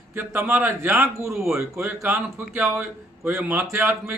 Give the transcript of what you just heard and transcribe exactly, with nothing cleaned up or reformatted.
કે તમારા જ્યાં ગુરુ હોય, કોઈ કાન ફૂક્યા હોય, કોઈ માથે હાથ.